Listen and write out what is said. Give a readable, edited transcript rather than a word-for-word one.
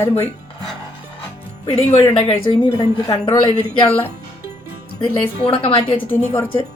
എല്ലാവരും പോയി പിടിയും കോഴി ഉണ്ടാക്കി കഴിച്ചു. ഇനി ഇവിടെ എനിക്ക് കൺട്രോൾ ചെയ്തിരിക്കാനുള്ള ഇതില്ല. ഈ സ്പൂണൊക്കെ മാറ്റി വെച്ചിട്ട് ഇനി കുറച്ച്.